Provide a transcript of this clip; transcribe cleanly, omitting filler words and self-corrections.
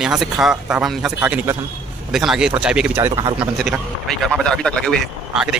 तो हम यहाँ से खा के निकलत हन। देखन आगे थोड़ा चाय पिए के विचार हे तो कहाँ रुकना बनथे तेला। भाई कर्मा बाजार अभी तक लगे हुए हैं, आके देख।